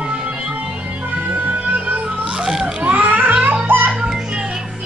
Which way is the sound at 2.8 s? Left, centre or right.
Right.